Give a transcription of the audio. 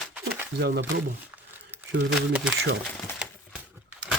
Ну, взяв на пробу, щоб зрозуміти, що.